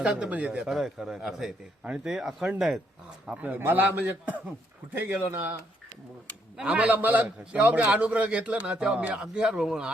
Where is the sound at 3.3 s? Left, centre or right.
Right.